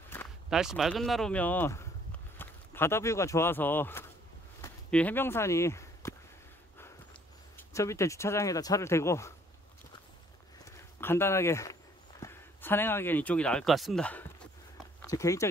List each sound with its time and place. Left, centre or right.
0.1 s speech: centre
4.6 s walk: centre
7.5 s speech: centre
11.0 s speech: centre